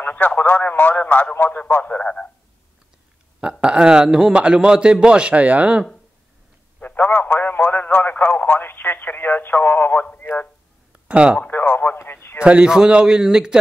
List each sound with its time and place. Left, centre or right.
0.0 s radio: left
0.4 s speech: left
3.6 s a man's voice: centre
6.8 s radio: left
7.1 s speech: left
10.9 s a sound: right
11.4 s radio: left
12.4 s a man's voice: right
12.6 s a man's voice: centre